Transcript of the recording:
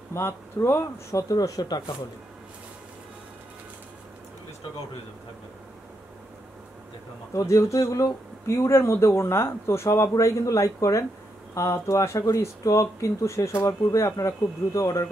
মাত্র 1700 টাকা হলে। স্টক আউট হয়ে যাবে, থাকবে না। দেখা মাত্রই তো যেহেতু শেষ। এগুলো পিওরের মধ্যে ওড়না, তো সব আপুরাই কিন্তু লাইক করেন। তো আশা করি স্টক কিন্তু শেষ হওয়ার পূর্বে আপনারা খুব দ্রুত অর্ডার।